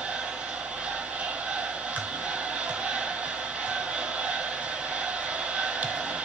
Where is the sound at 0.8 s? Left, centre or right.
Right.